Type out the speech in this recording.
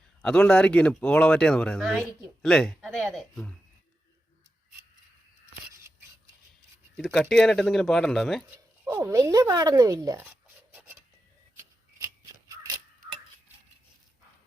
അതുകൊണ്ടായിരിക്കും ഇതിന് പോളവറ്റയെന്ന് പറയുന്നത്. ആയിരിക്കും. അല്ലേ? അതെ അതെ. ഇത് കട്ട് ചെയ്യാനായിട്ട് എന്തെങ്കിലും പാടുണ്ടോ അമ്മേ? ഓ, വലിയ പാടൊന്നുമില്ല.